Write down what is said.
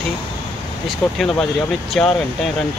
इस कोठी में तो बज रही है अपनी 4 घंटे।